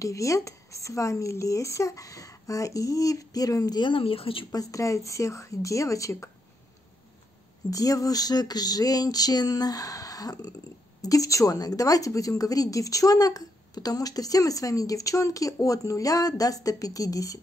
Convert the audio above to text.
Привет, с вами Леся. И первым делом я хочу поздравить всех девочек, девушек, женщин, девчонок. Давайте будем говорить девчонок, потому что все мы с вами девчонки от 0 до 150.